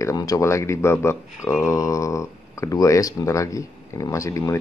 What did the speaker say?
Kita mencoba lagi di babak kedua ya sebentar lagi. Ini masih di menit.